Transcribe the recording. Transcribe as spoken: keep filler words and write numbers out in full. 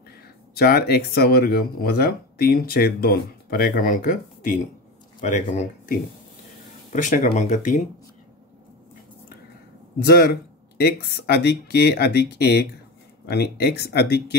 चार एक्सचा वर्ग वजा तीन छेद दोन, पर्याय क्रमांक तीन, पर्याय क्रमांक तीन. प्रश्न क्रमांक तीन, जर एक्स अधिक के अधिक एक आणि एक्स अधिक के.